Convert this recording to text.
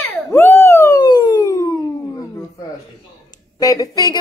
Woo! Let's do it faster. Baby finger.